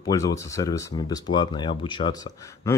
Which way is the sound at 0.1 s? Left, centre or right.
Centre.